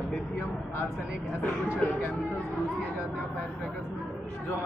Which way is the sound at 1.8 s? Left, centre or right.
Centre.